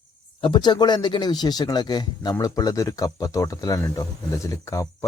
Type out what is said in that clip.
അപ്പോൾ ചങ്കോള, എന്തൊക്കെയാണ് വിശേഷങ്ങളൊക്കെ? നമ്മളിപ്പോൾ ഉള്ളത് ഒരു കപ്പത്തോട്ടത്തിലാണ് കേട്ടോ. എന്താ വെച്ചാൽ കപ്പ